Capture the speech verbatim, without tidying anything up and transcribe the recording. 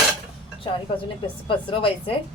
चारी बाजूने पस पसरवायचं आहे.